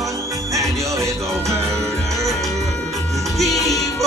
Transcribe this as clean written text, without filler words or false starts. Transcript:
And you will go further. Keep.